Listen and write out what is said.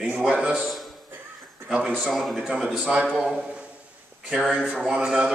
Being a witness, helping someone to become a disciple, caring for one another.